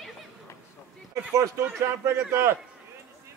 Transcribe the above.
First, don't try and bring it there.